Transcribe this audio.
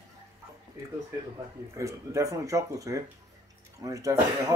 It does hit the back of your throat. It's definitely chocolatey, and it's definitely hot.